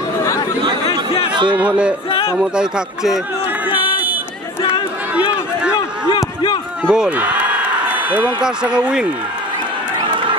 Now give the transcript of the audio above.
Save হলে সমতায় থাকছে, গোল এবং তার সঙ্গে উইন।